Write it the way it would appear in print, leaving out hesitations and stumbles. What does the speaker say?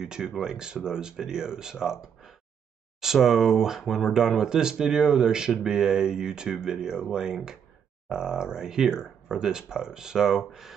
YouTube links to those videos up. So when we're done with this video, there should be a YouTube video link right here for this post. So